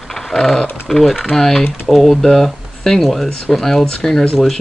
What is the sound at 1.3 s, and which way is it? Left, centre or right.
Speech, centre.